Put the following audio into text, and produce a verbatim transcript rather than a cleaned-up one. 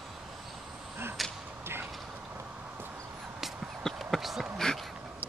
There's something.